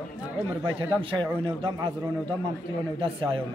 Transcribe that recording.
ܘܥܘܡܪ ܒܝܬܐ ܕܡܫܝܥܘܢܐ ܘܕܡܥܕܪܘܢܐ ܘܕܡܡܛܝܘܢܐ ܘܕܣܝܘܡܐ.